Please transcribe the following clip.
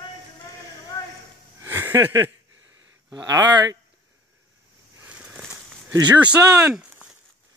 All right. He's your son.